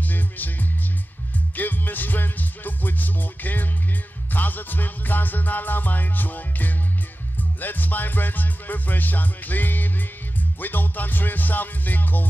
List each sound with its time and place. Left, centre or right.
0.0 s music: left